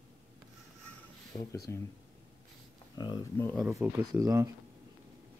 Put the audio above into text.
Focusing. Oh, the autofocus is off.